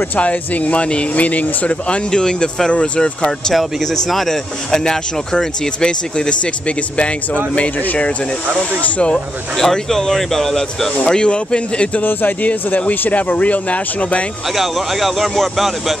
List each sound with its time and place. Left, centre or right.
0.1 s speech: left
1.9 s speech: left
3.5 s speech: centre
7.5 s speech: left
9.6 s speech: centre
11.1 s speech: left
12.0 s speech: left
12.4 s speech: left
14.5 s speech: centre